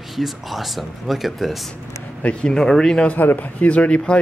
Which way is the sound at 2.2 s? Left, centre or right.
Left.